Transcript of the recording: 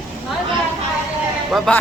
Bye bye. Bye bye.